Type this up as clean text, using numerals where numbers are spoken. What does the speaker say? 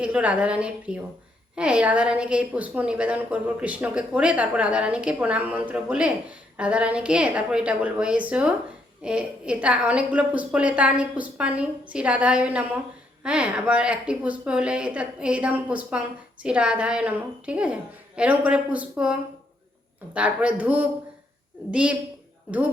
এগুলো রাধারানীর প্রিয়। হ্যাঁ, এই রাধারানীকে এই পুষ্প নিবেদন করবো কৃষ্ণকে করে, তারপর রাধারানীকে প্রণাম মন্ত্র বলে রাধারানীকে তারপর এটা বলবো, এসো এটা অনেকগুলো পুষ্প হলে তানি পুষ্পানি শ্রী রাধায় নমঃ। হ্যাঁ, আবার একটি পুষ্প হলে এটা এইদম পুষ্পং শ্রী রাধায় নমঃ, ঠিক আছে। এরকম করে পুষ্প, তারপরে ধূপ দীপ, ধূপ।